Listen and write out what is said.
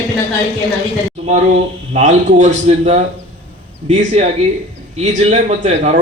ನೆನಪಿನ ಕಾಣಿಕೆಯನ್ನು ವಿತರಿಸಿ. ಸುಮಾರು 4 ವರ್ಷದಿಂದ DC ಆಗಿ ಈ ಜಿಲ್ಲೆ ಮತ್ತು ಧಾರವಾಡ.